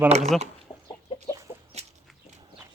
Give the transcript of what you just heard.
Bana kızım.